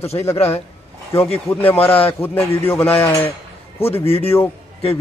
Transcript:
तो सही लग रहा है, क्योंकि खुद ने मारा है, खुद ने वीडियो बनाया है, खुद वीडियो के।